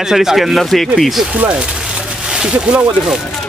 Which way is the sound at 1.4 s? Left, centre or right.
Right.